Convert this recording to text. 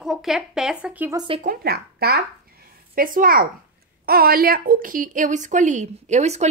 Qualquer peça que você comprar, tá? Pessoal, olha o que eu escolhi. Eu escolhi